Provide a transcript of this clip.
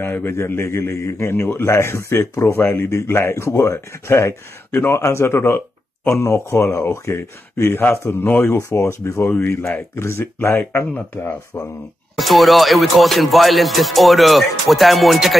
Be jaŋ léegi léegi nga ñëw, like, fake profile yi di, like, boy, like, you don't answer to the unknown caller, okay? We have to know you first before we, like, receive, like, an na taa faŋ. Disorder, and we causing violence, disorder. Wo time on take.